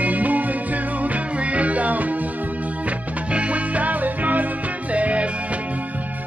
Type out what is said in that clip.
Moving to the rhythm with style and must finesse.